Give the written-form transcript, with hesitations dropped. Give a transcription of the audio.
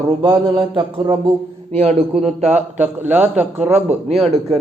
റുബ എന്നുള്ള തഖ്റബു നീ അടുക്കുന്നു, ലാ തഖ്റബ് നീ അടുക്കരുത്.